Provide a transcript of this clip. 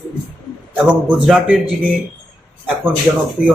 এবং গুজরাটের যিনি এখন জনপ্রিয়।